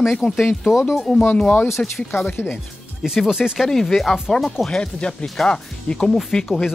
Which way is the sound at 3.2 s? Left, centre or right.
Centre.